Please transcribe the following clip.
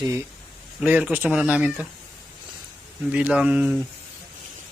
Si loyal customer na namin to. Hindi lang.